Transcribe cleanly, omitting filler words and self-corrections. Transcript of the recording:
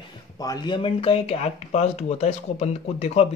Parliament का एक act पास हुआ था, इसको अपन को देखो अभी।